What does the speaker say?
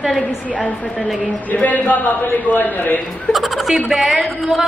Talaga si Alpha talaga yung Si Belle ba, papaliguan niya rin? Si Belle, mukhang